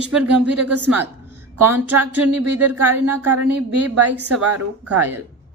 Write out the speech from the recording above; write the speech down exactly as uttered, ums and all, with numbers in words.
પર ગંભીર અકસ્માત. કોન્ટ્રાક્ટરની બેદરકારીના કારણે બે બાઇક સવારો ઘાયલ.